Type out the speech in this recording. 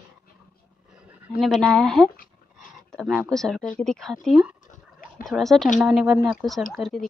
मैंने बनाया है। तो मैं आपको सर्व करके दिखाती हूँ। थोड़ा सा ठंडा होने के बाद मैं आपको सर्व करके।